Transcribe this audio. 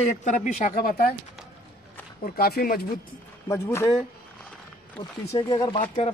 एक तरफ भी शाखा आता है और काफ़ी मजबूत है। और पीछे की अगर बात करें।